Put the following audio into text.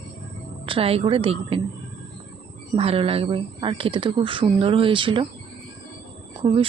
Try করে দেখবেন, ভালো লাগবে। আর খেতে তো খুব সুন্দর হয়েছিল, খুবই।